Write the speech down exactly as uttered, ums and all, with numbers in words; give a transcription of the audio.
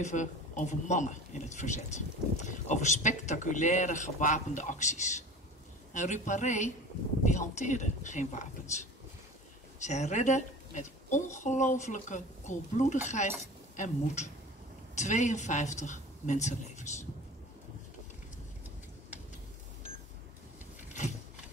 Over mannen in het verzet. Over spectaculaire gewapende acties. En Ru Paré, die hanteerde geen wapens. Zij redde met ongelooflijke koelbloedigheid en moed tweeënvijftig mensenlevens.